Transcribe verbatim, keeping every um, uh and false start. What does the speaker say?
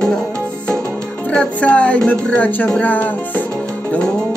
Nas. Wracajmy, bracia, wraz do